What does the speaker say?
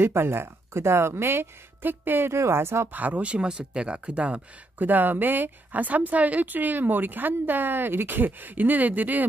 빨라요. 그 다음에 택배를 와서 바로 심었을 때가 그 다음에 한 3, 4일, 일주일 뭐 이렇게 한 달 이렇게 있는 애들은.